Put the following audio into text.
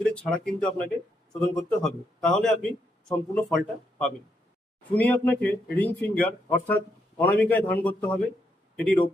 ছাড়া কিন্তু আপনাকে শোধন করতে হবে, তাহলে আপনি সম্পূর্ণ ফলটা পাবেন। চুনি আপনাকে রিং ফিঙ্গার অর্থাৎ অনামিকায় ধারণ করতে হবে। এটি।